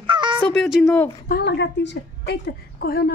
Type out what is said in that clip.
Subiu de novo. Vai, lagartixa. Eita, correu na